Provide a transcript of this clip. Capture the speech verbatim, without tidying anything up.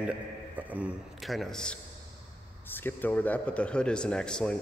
And um, kind of skipped over that, but the hood is in excellent